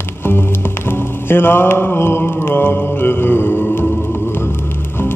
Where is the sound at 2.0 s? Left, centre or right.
Left.